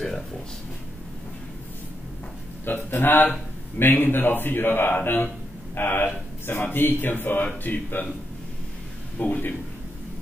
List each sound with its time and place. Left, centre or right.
0.0 s speech: centre
2.6 s speech: left
9.2 s speech: left